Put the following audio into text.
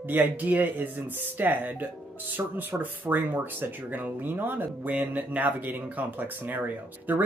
The idea is instead certain sort of frameworks that you're going to lean on when navigating complex scenarios. There